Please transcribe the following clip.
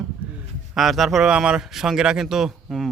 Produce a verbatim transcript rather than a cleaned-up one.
আর তারপরেও আমার সঙ্গীরা কিন্তু।